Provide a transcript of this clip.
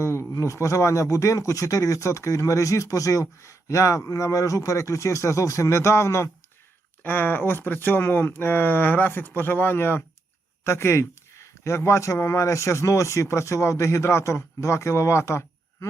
Ну, споживання будинку, 4% від мережі спожив. Я на мережу переключився зовсім недавно. Ось при цьому графік споживання такий. Як бачимо, у мене ще з ночі працював дегідратор 2 кВт.